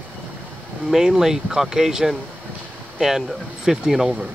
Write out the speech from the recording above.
Mainly Caucasian and 50 and over.